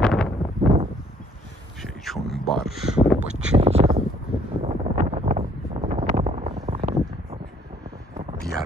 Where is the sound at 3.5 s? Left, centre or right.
Right.